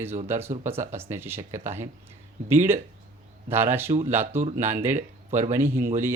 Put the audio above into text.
जोरदार स्वरूपाचा असण्याची शक्यता आहे. बीड, धाराशिव, लातूर, नांदेड, परभणी, हिंगोली.